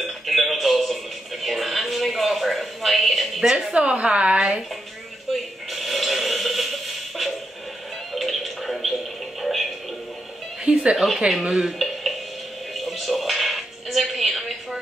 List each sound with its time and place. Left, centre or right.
0.0 s music: centre
1.4 s a sound: centre
3.7 s a woman's voice: right
5.3 s a sound: centre
8.1 s music: centre
10.6 s cat: right
11.6 s music: centre